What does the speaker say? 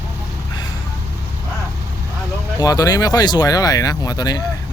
หัวตัวนี้ไม่ค่อยสวยเท่าไหร่นะหัวตัวนี้